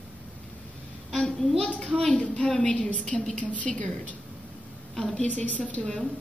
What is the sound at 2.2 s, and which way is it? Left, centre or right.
A woman's voice, left.